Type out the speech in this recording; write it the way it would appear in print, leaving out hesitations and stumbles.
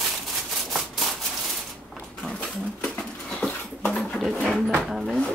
Okay. And put it in the oven.